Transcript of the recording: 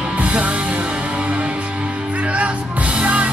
Montañas, de las montañas.